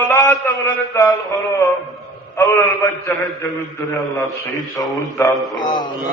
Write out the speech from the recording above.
আওলাদ আমরারে দান করো, আমরার বাচ্চা কাচ্চা গুইন্তরে আল্লাহ সহি সমুজ দান করো।